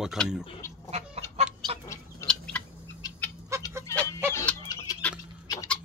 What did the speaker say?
Bakan yok.